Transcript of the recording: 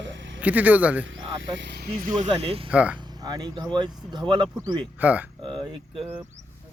किती दिवस झाले? आता 30 दिवस झाले. आणि गव्हाला फुटवे एक.